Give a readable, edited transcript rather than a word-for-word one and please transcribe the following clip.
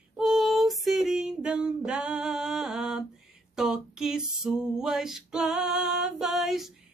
O Sirindandá, toque suas clavas.